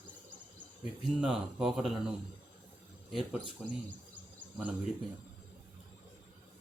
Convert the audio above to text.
విభిన్న పోకడలను ఏర్పరచుకొని మనం విడిపోయాం.